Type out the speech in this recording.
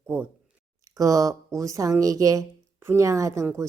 곳, 그 우상에게 분향하던 곳.